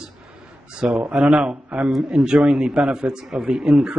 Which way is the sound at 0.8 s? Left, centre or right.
Right.